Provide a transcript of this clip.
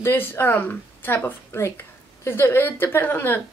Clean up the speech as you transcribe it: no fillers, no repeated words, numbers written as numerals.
This type of like, it depends on the